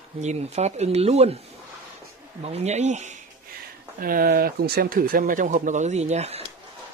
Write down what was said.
Nhìn phát ưng luôn, bóng nhẫy. Cùng xem thử xem trong hộp nó có cái gì nha.